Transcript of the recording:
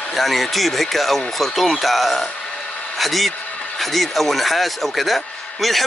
يعني tube هكا أو خرطوم تاع حديد أو نحاس أو كذا، ويلحم.